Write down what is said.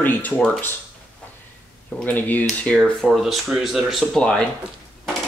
Torx that we're going to use here for the screws that are supplied.